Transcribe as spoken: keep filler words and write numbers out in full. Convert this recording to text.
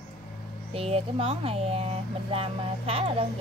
Thì cái món này mình làm khá là đơn giản.